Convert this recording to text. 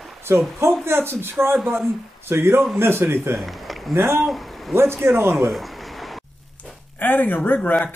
So poke that subscribe button so you don't miss anything. Now, let's get on with it. Adding a RigRak